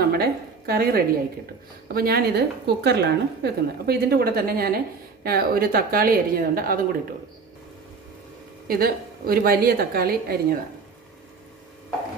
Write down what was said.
നമ്മുടെ കറി റെഡിയായി കിട്ടും. അപ്പോൾ ഞാനിത് കുക്കറിലാണ് വെക്കുന്നത്. അപ്പോൾ ഇതിന്റെ കൂടെ തന്നെ ഞാൻ ഒരു തക്കാളി അരിഞ്ഞതുണ്ട്, അതും കൂടി ഇട്ട് കൊടുക്കും. ഇത് ഒരു വലിയ തക്കാളി അരിഞ്ഞതാണ്.